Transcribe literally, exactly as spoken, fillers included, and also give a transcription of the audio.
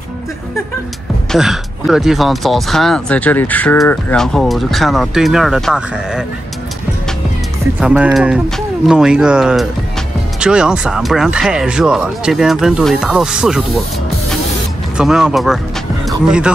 这个地方早餐在这里吃，然后就看到对面的大海。咱们弄一个遮阳伞，不然太热了，这边温度得达到四十度了。怎么样，宝贝儿？你都。